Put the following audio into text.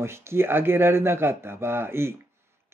引き上げられなかった場合、